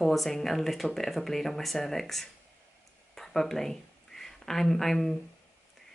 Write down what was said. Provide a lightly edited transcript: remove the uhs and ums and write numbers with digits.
Causing a little bit of a bleed on my cervix. Probably. I'm